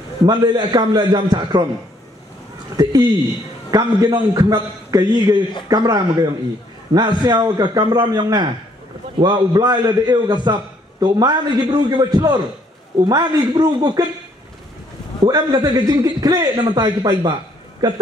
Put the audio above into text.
Man da leh kam leh jam chah krong. Tæ i kam ki nongkhmat ka yi ka kamram ka yong i. Nga sñiaw ka kamram yong nga wa u Blai lada e u ka sap, toh u man i ki bru kiwa chlur, u man i ki bru ko kit, u em kata ka jingkitkhlieh na bynta ki paidbah.